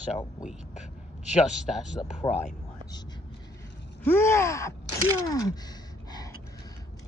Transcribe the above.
Are weak, just as the Prime was.